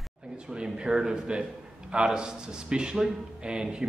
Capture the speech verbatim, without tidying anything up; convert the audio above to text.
I think it's really imperative that artists especially and human